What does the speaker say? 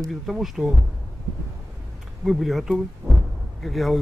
Тому, что мы были готовы, как я говорил.